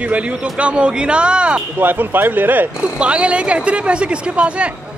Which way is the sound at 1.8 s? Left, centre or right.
Right.